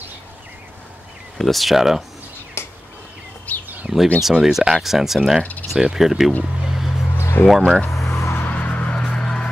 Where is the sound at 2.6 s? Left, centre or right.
Left.